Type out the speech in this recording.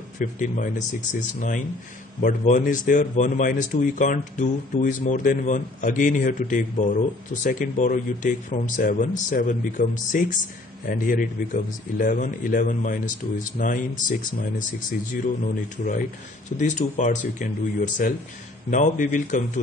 15 minus 6 is 9, but 1 is there. 1 minus 2 you can't do, 2 is more than 1. Again you have to take borrow. So second borrow you take from 7, 7 becomes 6, and here it becomes 11. 11 minus 2 is 9, 6 minus 6 is 0, no need to write. So these two parts you can do yourself. Now we will come to